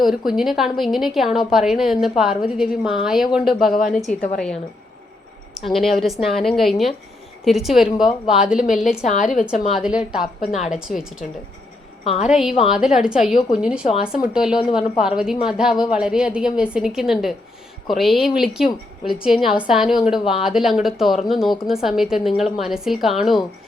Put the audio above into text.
ഒരു കുഞ്ഞിനെ കാണുമ്പോൾ ഇങ്ങനെയൊക്കെയാണോ പറയണതെന്ന് പാർവതി ദേവി മായ കൊണ്ട് ഭഗവാനെ ചീത്ത പറയാണ്. അങ്ങനെ അവർ സ്നാനം കഴിഞ്ഞ് തിരിച്ചു വരുമ്പോൾ വാതിൽ മെല്ലെ ചാരി വെച്ച വാതിൽ ടപ്പെന്ന് അടച്ചു വെച്ചിട്ടുണ്ട്. ആരാ ഈ വാതിലടിച്ച്, അയ്യോ കുഞ്ഞിന് ശ്വാസം മുട്ടുമല്ലോ എന്ന് പറഞ്ഞ് പാർവതി മാതാവ് വളരെയധികം വ്യസനിക്കുന്നുണ്ട്. കുറേ വിളിക്കും. വിളിച്ചു കഴിഞ്ഞാൽ അവസാനം അങ്ങോട്ട് വാതിൽ അങ്ങോട്ട് തുറന്ന് നോക്കുന്ന സമയത്ത് നിങ്ങൾ മനസ്സിൽ കാണൂ.